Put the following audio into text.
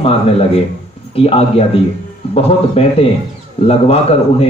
मारने लगे की आज्ञा दी। बहुत बेंतें लगवाकर उन्हें।